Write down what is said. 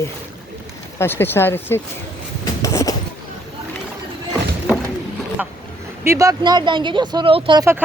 Başka çaresi yok. Bir bak nereden geliyor, sonra o tarafa.